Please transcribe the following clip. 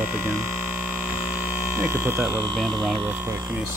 Up again. I could put that rubber band around it real quick. Give me a